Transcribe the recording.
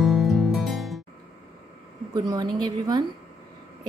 Good morning everyone.